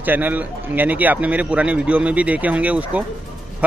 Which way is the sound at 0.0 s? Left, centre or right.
Centre.